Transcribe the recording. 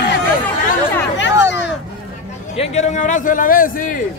¿Quién quiere un abrazo de la Bessie?